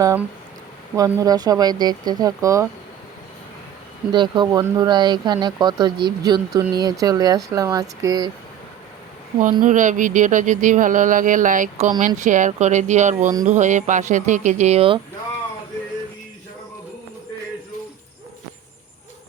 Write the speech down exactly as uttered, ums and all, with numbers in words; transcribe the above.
বন্ধুরা সবাই দেখতে থাকো। দেখো বন্ধুরা, এখানে কত জীবজন্তু নিয়ে চলে আসলাম আজকে। বন্ধুরা, ভিডিওটা যদি ভালো লাগে like, comment, share করে দিও, আর বন্ধু হয়ে পাশে থেকে যেও। দেবী সর্বভূতেষু।